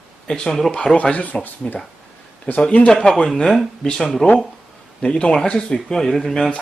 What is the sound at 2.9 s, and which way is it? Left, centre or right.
A man's voice, centre.